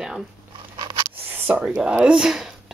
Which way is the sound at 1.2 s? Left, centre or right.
Right.